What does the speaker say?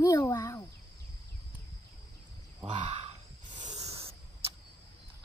Nhiều vào. Wow.